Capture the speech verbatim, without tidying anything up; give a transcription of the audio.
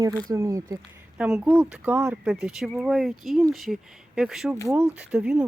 Розуміти, там Gold Carpet, чи бувають інші. Якщо Gold, то він.